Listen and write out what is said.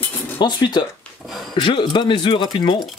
Ensuite, je bats mes œufs rapidement.